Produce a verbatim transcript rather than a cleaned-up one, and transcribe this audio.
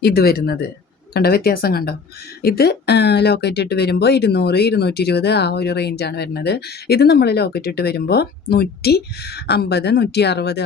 ഇത് വരുന്നത്. കണ്ടോ, വ്യത്യാസം കണ്ടോ? ഇത് ലോക്കറ്റ് ഇട്ട് വരുമ്പോൾ ഇരുന്നൂറ്, ഇരുന്നൂറ്റി ഇരുപത് ആ ഒരു റേഞ്ചാണ് വരുന്നത്. ഇത് നമ്മൾ ലോക്കറ്റ് ഇട്ട് വരുമ്പോൾ നൂറ്റി അമ്പത്, നൂറ്റി അറുപത്.